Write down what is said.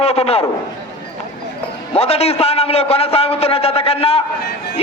అవుతున్నారు. మొదటి స్థానంలో కొనసాగుతున్న జత కన్నా.